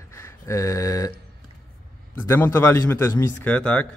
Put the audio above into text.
Zdemontowaliśmy też miskę, tak?